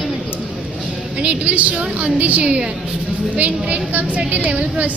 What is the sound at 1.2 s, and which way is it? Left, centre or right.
A woman's voice, right.